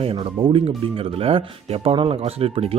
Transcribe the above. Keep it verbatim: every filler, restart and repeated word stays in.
என்னோட பவுலிங் அப்படிங்கிறதுல எப்போ வேணாலும் நான் கான்சன்ட்ரேட் பண்ணிக்கலாம்.